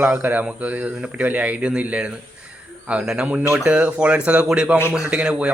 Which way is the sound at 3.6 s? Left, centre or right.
Right.